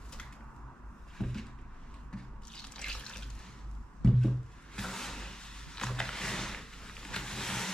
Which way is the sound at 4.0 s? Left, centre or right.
Centre.